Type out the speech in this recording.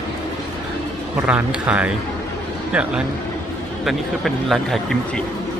ร้านขาย เนี่ยร้าน แต่นี่คือเป็นร้านขายกิมจิ